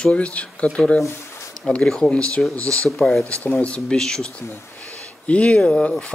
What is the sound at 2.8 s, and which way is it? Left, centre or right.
Speech, centre.